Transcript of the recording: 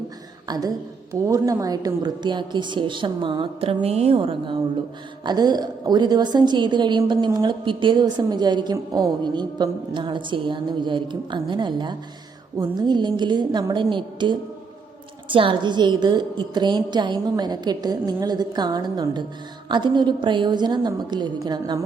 അത് പൂർണ്ണമായിട്ടും വൃത്തിയാക്കിയ ശേഷം മാത്രമേ ഉറങ്ങാവുള്ളൂ. അത് ഒരു ദിവസം ചെയ്ത് കഴിയുമ്പം നിങ്ങൾ പിറ്റേ ദിവസം വിചാരിക്കും, ഓ ഇനിയിപ്പം നാളെ ചെയ്യാമെന്ന് വിചാരിക്കും. അങ്ങനല്ല, ഒന്നുമില്ലെങ്കിൽ നമ്മുടെ നെറ്റ് ചാർജ് ചെയ്ത് ഇത്രയും ടൈം മെനക്കെട്ട് നിങ്ങളിത് കാണുന്നുണ്ട്, അതിനൊരു പ്രയോജനം നമുക്ക് ലഭിക്കണം. നമ്മൾ.